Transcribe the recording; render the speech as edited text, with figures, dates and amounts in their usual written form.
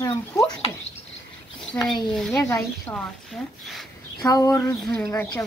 În pușcă să le leeg aici o ață sau o rezână.